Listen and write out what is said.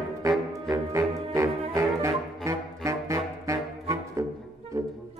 (no speech)